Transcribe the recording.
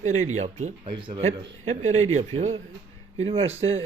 Ereğli yaptı. Hayırseverler. Hep Ereğli yapıyor. Üniversite.